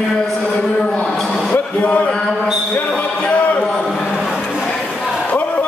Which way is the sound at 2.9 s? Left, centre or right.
Left.